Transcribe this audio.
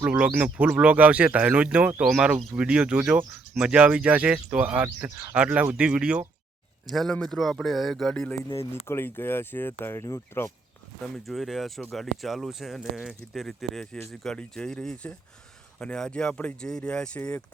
બ્લોગનો ફૂલ blog આવશે ધાયણોજનો, તો અમારો વિડીયો જોજો, મજા આવી જશે. તો આટલા સુધી વિડીયો. હેલો મિત્રો, આપણે હવે ગાડી લઈને નીકળી ગયા છે ધાયણું તરફ. તમે જોઈ રહ્યા છો, ગાડી ચાલુ છે અને રીતે રીતે રહેશે ગાડી જઈ રહી છે. અને આજે આપણે જઈ રહ્યા છે એક.